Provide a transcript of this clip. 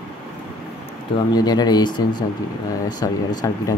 তো আমি যদি একটা রেজিস্ট্যান্স আঁকি, সরি, একটা সার্কিট।